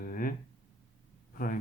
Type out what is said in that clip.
Prime.